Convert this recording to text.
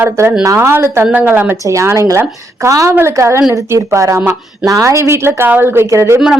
காலத்துல 4 தந்தங்கள் அமைச்ச யானைங்களை காவலுக்காக நிறுத்தியிருப்பாராமா. நாய் வீட்டுல காவலுக்கு வைக்கிறதே.